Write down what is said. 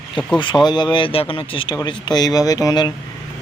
তো খুব সহজভাবে দেখানোর চেষ্টা করেছি। তো এইভাবে তোমাদের।